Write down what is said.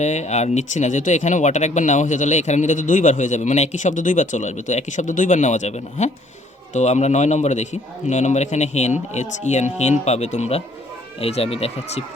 আর নিচ্ছি না, যেহেতু এখানে ওয়াটার একবার নেওয়া হয়েছে, তাহলে এখানে নিলে তো দুইবার হয়ে যাবে, মানে একই শব্দ দুইবার চলে আসবে, তো একই শব্দ দুইবার নেওয়া যাবে না। হ্যাঁ, তো আমরা 9 নম্বরে দেখি। 9 নম্বর এখানে হেন, HEN, হেন পাবে তোমরা। এই যে আমি দেখাচ্ছি।